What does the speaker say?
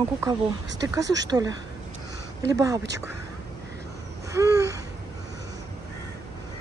Могу кого? Стрекозу, что ли? Или бабочку?